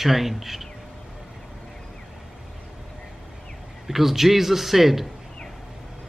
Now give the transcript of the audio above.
Changed. Because Jesus said,